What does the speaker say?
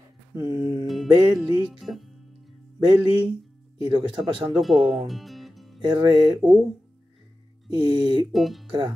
Beli y lo que está pasando con RU y UCRA.